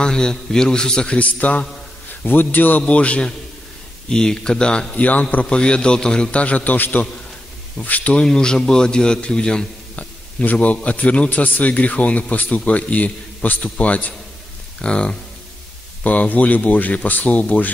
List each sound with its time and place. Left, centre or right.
0.0 s a man's voice: centre
2.2 s speech: left
2.8 s a man's voice: left
4.1 s a man's voice: centre
4.9 s a man's voice: left
8.2 s a man's voice: centre
10.4 s a man's voice: left
16.0 s speech: left